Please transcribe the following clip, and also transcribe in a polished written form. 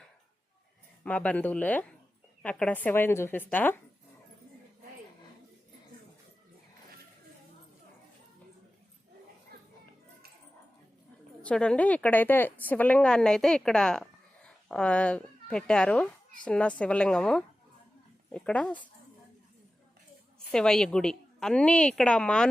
మా బంధువులు. అక్కడ శివయ్యని చూపిస్తా. చూడండి, ఇక్కడైతే శివలింగాన్ని అయితే ఇక్కడ పెట్టారు. చిన్న శివలింగము. ఇక్కడ శివయ్య గుడి. అన్నీ ఇక్కడ.